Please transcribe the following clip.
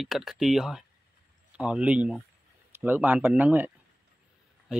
កាត់ខ្ទាហើយអស់លីងហ្មងឥឡូវបានប៉ុណ្ណឹងហើយ។